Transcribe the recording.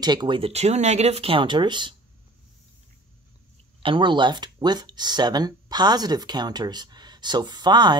Take away the 2 negative counters, and we're left with 7 positive counters. So 5